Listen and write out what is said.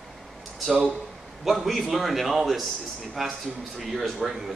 So what we've learned in all this is in the past 2-3 years working with